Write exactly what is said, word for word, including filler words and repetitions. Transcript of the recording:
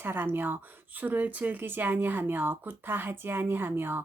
술을 즐기지 아니하며 구타하지 아니하며.